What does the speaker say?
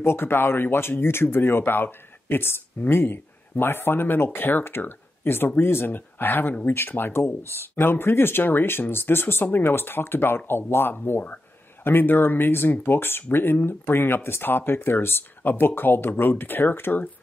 Book about or you watch a YouTube video about, it's me. My fundamental character is the reason I haven't reached my goals. Now, in previous generations, this was something that was talked about a lot more. I mean, there are amazing books written bringing up this topic. There's a book called The Road to Character.